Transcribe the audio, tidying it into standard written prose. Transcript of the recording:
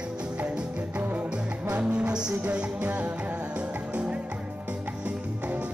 ፈልቅቆ ማን ይወስደኛል?